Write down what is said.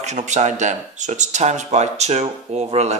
Upside down. So it's times by 2 over 11.